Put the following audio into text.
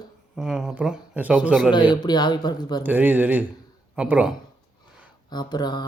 அப்புறம் சோப்பு சொல்ல எப்படி ஆவி பறக்குது பாருங்க. தெரியுது தெரியுது. அப்புறம்? அப்புறம்.